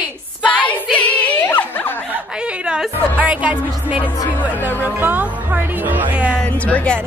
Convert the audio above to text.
Spicy! I hate us. All right, guys, we just made it to the Revolve party and we're getting